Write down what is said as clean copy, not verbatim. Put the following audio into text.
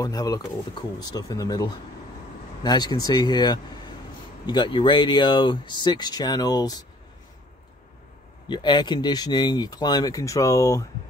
And have a look at all the cool stuff in the middle. Now, as you can see here, you got your radio, 6 channels, your air conditioning, your climate control.